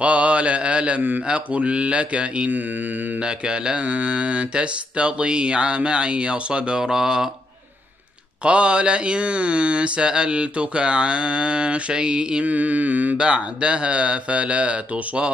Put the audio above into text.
قال ألم أقل لك إنك لن تستطيع معي صبرا؟ قال إن سألتك عن شيء بعدها فلا.